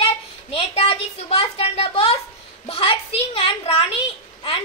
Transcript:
Netaji Subhash Chandra Bose, Bhagat Singh and Rani.